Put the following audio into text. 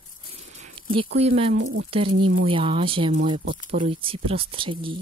Děkuji mému úternímu já, že je moje podporující prostředí.